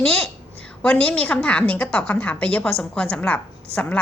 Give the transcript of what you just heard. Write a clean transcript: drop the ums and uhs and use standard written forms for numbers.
นี้ วันนี้มีคำถามหนิงก็ตอบคำถามไปเยอะพอสมควรสำหรับ